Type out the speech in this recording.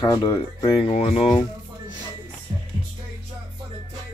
Kind of thing going on.